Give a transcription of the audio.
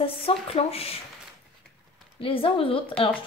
Ça s'enclenche les uns aux autres. Alors, je